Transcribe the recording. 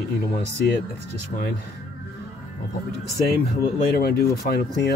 You don't want to see it, that's just fine. I'll probably do the same a little later when I do a final cleanup.